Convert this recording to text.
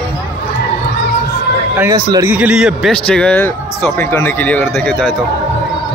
And guys लड़की के लिए ये बेस्ट जगह है शॉपिंग करने के लिए अगर देखे जाए तो।